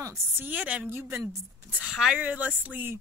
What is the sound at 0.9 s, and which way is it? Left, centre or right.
Speech, right.